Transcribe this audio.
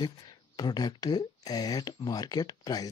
Product at market price.